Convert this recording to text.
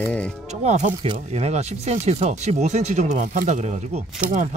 조금만 파볼게요. 얘네가 10cm에서 15cm 정도만 판다 그래가지고 조금만.